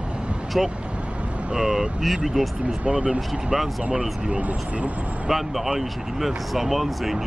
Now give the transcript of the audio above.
Çok iyi bir dostumuz bana demişti ki ben zaman özgür olmak istiyorum. Ben de aynı şekilde zaman zengin.